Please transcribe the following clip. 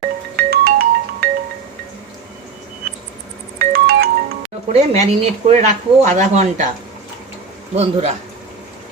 করে ম্যারিনেট করে রাখবো আধা ঘন্টা বন্ধুরা।